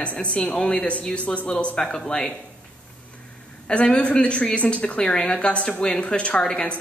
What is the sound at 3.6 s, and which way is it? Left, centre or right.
Speech, left.